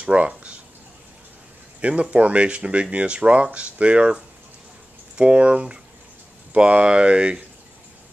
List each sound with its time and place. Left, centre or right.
0.0 s speech: right
1.8 s speech: right